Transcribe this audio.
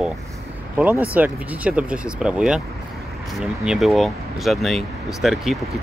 Polonez, jak widzicie, dobrze się sprawuje. Nie było żadnej usterki póki.